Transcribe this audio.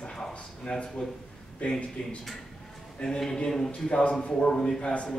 The house, and that's what Bain's games mean. And then again, in 2004, when they passed the